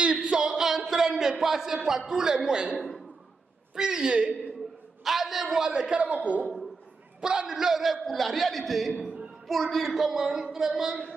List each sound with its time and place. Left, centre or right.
0.0 s music: right
0.5 s a sound: centre
1.4 s a woman's voice: centre
5.0 s a man's voice: centre
5.7 s a woman's voice: right
5.9 s a man's voice: right
7.2 s a man's voice: right